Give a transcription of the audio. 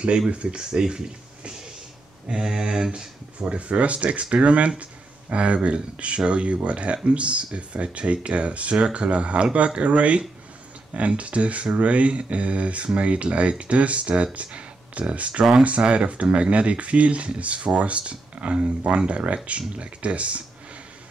Play with it safely. And for the first experiment, I will show you what happens if I take a circular Halbach array. And this array is made like this, that the strong side of the magnetic field is forced in one direction like this.